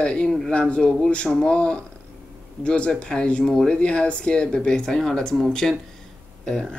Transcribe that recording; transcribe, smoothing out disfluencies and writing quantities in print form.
این رمز عبور شما جز 5 موردی هست که به بهترین حالت ممکن.